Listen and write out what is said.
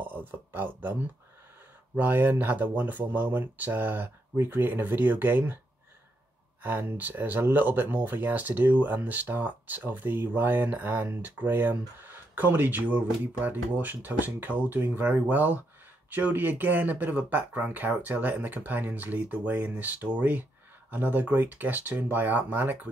About them. Ryan had a wonderful moment recreating a video game, and there's a little bit more for Yaz to do, and the start of the Ryan and Graham comedy duo, really, Bradley Walsh and Tosin Cole, doing very well. Jodie, again, a bit of a background character, letting the companions lead the way in this story. Another great guest turn by Art Malik.